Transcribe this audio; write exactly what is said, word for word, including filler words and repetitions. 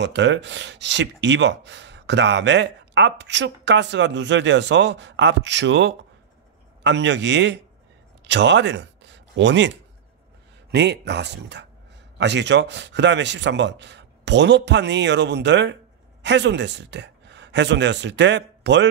것들. 십이 번. 그 다음에 압축가스가 누설되어서 압축 압력이 저하되는 원인이 나왔습니다. 아시겠죠? 그 다음에 십삼 번. 번호판이 여러분들 훼손됐을 때, 훼손되었을 때 벌.